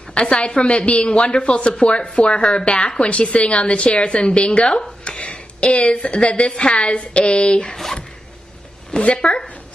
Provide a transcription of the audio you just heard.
Aside from it being wonderful support for her back when she's sitting on the chairs in bingo, is that this has a zipper.